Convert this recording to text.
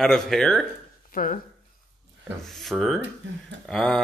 Out of hair? Fur. Or fur?